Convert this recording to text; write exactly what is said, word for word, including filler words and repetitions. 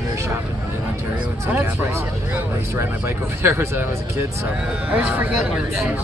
Shop in, in Ontario in Saint Catharines. I used to ride my bike over there when I was a kid. So I always forget you're.